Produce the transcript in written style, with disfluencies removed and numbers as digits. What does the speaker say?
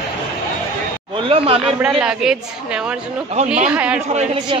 আমরা লাগেজ নেওয়ার জন্য কুলি হায়ার করেছি।